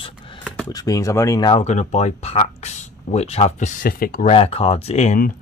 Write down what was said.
which means I'm only now going to buy packs which have specific rare cards in.